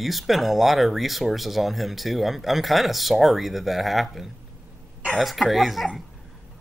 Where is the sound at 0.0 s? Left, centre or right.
Centre.